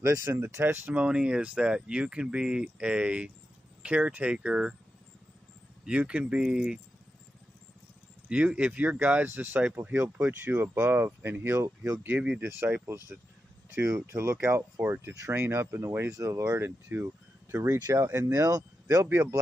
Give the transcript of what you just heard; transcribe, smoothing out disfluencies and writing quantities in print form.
Listen, the testimony is that you can be a caretaker. You can be, you if you're God's disciple, he'll put you above and he'll give you disciples to look out for, to train up in the ways of the Lord and to reach out, and they'll be a blessing.